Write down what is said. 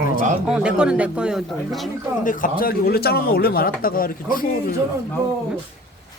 내 거는 내 거요 또. 근데 갑자기 원래 짱엄마 원래 많았다가 이렇게 추월을. 거기 저는 그.